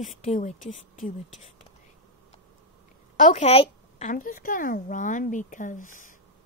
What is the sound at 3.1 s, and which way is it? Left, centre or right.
A woman's voice, centre.